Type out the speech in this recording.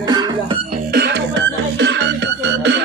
Lula.